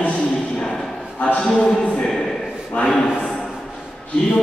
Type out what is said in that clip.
行きが8両編成で参ります。黄色。